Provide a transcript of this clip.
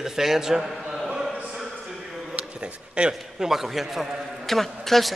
The fans, Joe? Okay, thanks. Anyway, we're gonna walk over here. Come on, closer.